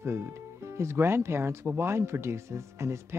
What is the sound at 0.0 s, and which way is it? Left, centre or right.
Speech, right.